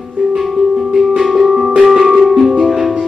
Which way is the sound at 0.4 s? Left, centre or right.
Centre.